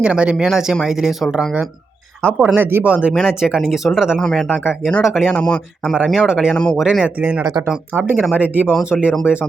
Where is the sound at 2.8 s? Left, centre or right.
Right.